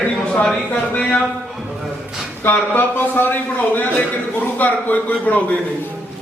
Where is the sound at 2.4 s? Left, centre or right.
Left.